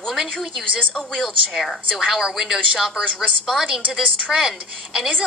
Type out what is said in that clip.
Woman who uses a wheelchair. So how are window shoppers responding to this trend? And is it